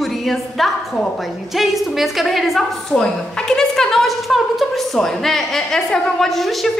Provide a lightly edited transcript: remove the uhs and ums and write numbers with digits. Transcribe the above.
Da Copa, gente. É isso mesmo, quero realizar um sonho. Aqui nesse canal a gente fala muito sobre sonho, né? Esse é o meu modo de justificar.